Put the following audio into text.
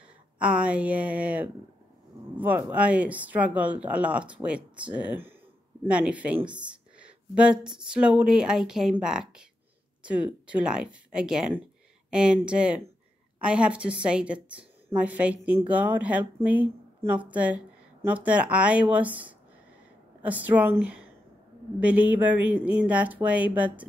I struggled a lot with many things, but slowly I came back to life again. And I have to say that my faith in God helped me. Not that I was a strong believer in that way, but